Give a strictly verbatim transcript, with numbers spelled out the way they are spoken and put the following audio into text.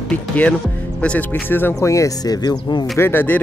Pequeno, vocês precisam conhecer, viu? Um verdadeiro